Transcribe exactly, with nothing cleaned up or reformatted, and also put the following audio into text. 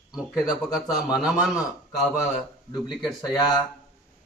मुख्याध्यापकाचा मनामान कारभार, डुप्लिकेट सह्या.